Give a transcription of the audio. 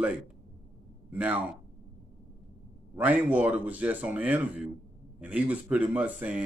Label. Now, Rainwater was just on the interview, and he was pretty much saying